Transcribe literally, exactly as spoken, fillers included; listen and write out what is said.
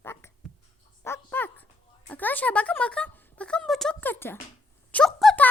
Bak. Bak bak. Arkadaşlar bakın bakın. Bakın bu çok kötü. Çok kötü.